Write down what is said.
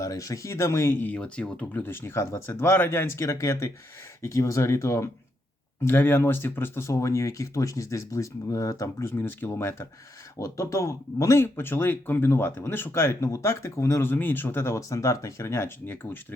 Шахідами, і оці от ублюдочні Х-22 радянські ракети, які взагалі-то для авіаносців пристосовані, у яких точність десь близько там плюс-мінус кілометр. От, тобто вони почали комбінувати, вони шукають нову тактику, вони розуміють, що от ця от стандартна херня, яку 4